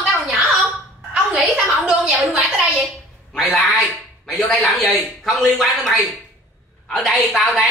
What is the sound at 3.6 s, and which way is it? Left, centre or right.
Speech, centre.